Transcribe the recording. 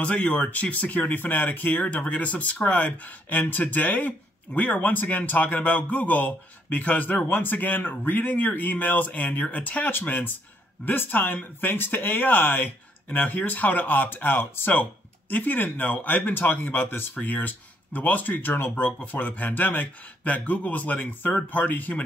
Your chief security fanatic here. Don't forget to subscribe. And today we are once again talking about Google because they're once again reading your emails and your attachments, this time thanks to AI. And now here's how to opt out. So if you didn't know, I've been talking about this for years. The Wall Street Journal broke before the pandemic that Google was letting third-party human